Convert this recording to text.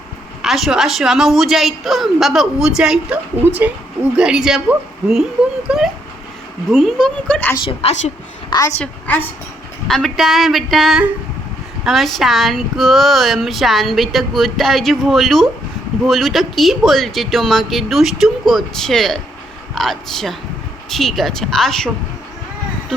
আসো আসো, আমার উ যাই তো বাবা, উ যাই তো, উ যাই, উ গাড়ি যাবো, বুম বুম করে, বুম বুম করে। আসো আসো আসো আসো। বেটা বেটা, আমার শান কই? আমার শান বেটা কোথায়? যে ভোলু, ভোলুটা কি বলছে তোমাকে? দুষ্টুম করছে। আচ্ছা ঠিক আছে, আসো।